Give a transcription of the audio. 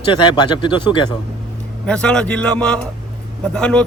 છે સાહેબ ભાજપથી, તો શું કહેશો? મહેસાણા જિલ્લામાં બધાનો.